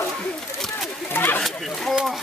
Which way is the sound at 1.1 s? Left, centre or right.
Left.